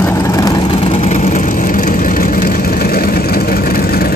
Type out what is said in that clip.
(no speech)